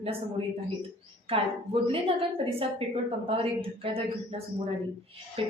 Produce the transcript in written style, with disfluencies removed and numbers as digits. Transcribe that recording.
समोर येत आहेत. काल बोधलेनगर परिसरात पेट्रोल पंपावर एक धक्कादायक घटना समोर आली.